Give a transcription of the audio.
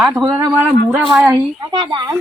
આ થોડા મારા મૂરા વાયા હી. કાકા.